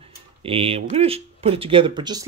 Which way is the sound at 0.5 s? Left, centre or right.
Right.